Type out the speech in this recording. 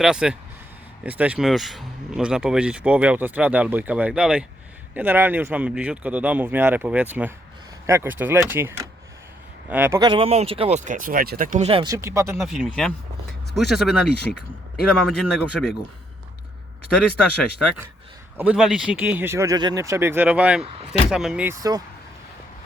Trasy. Jesteśmy już, można powiedzieć, w połowie autostrady albo i kawałek dalej. Generalnie już mamy bliziutko do domu, w miarę powiedzmy. Jakoś to zleci. Pokażę wam małą ciekawostkę. Słuchajcie, tak pomyślałem, szybki patent na filmik, nie? Spójrzcie sobie na licznik. Ile mamy dziennego przebiegu? 406, tak? Obydwa liczniki, jeśli chodzi o dzienny przebieg, zerowałem w tym samym miejscu.